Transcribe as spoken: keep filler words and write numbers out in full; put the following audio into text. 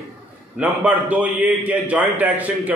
Number दो ये कि जॉइंट एक्शन।